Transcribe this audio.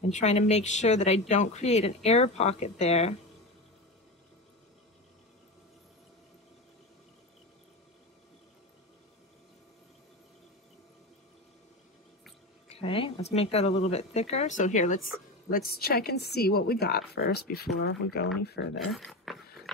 And trying to make sure that I don't create an air pocket there. Okay, let's make that a little bit thicker. So here, let's check and see what we got first before we go any further.